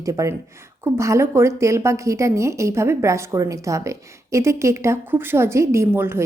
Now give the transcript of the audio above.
নিতে পারেন। খুব ভালো করে তেল বা ঘিটা নিয়ে এইভাবে ব্রাশ করে নিতে হবে, এতে কেকটা খুব সহজেই ডিমোল্ড হয়ে।